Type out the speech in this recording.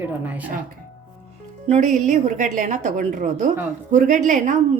ಇಡೋಣ ಆಯಿಷಾ. ನೋಡಿ, ಇಲ್ಲಿ ಹುರ್ಗಡ್ಲೆನ ತಗೊಂಡಿರೋದು. ಹುರ್ಗಡ್ಲೆನ.